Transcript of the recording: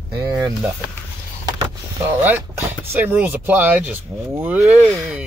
And nothing. All right, same rules apply, just way